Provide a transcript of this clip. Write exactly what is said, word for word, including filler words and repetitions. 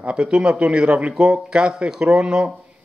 Απαιτούμε από τον υδραυλικό κάθε χρόνο.